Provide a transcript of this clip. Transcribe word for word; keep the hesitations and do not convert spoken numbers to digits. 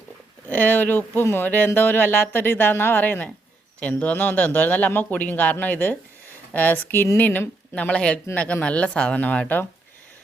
ഏ, ഒരു ഉപ്പും ഒരു എന്തോ ഒരു വല്ലാത്തൊരു ഇതാണെന്നാണ് പറയുന്നത്. പക്ഷെ എന്തുവന്നോ എന്തോ എന്തോ അമ്മ കുടിക്കും. കാരണം ഇത് സ്കിന്നിനും നമ്മളെ ഹെൽത്തിനൊക്കെ നല്ല സാധനമാണ് കേട്ടോ.